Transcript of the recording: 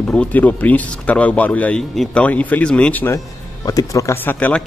Bruto, tirou print, escutaram aí o barulho aí. Então, infelizmente, né, vai ter que trocar essa tela aqui.